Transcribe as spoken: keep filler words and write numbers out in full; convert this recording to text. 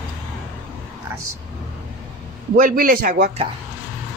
Así. Vuelvo y les hago acá.